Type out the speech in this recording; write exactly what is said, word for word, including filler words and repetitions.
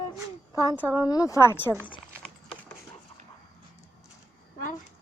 Pantolonunu parçalayacak. Ver.